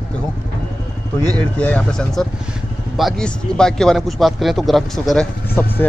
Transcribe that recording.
सकते हो। तो ये ऐड किया है यहाँ पे सेंसर। बाकी इस बाइक के बारे में कुछ बात करें तो ग्राफिक्स वगैरह सबसे।